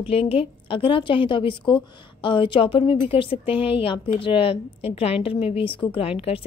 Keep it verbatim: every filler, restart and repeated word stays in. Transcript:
लेंगे। अगर आप चाहें तो आप इसको चॉपर में भी कर सकते हैं या फिर ग्राइंडर में भी इसको ग्राइंड कर सकते।